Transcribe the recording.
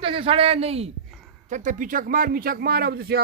داسې سړی نه وي، چېرته پیچک مار میچک مار او داسې.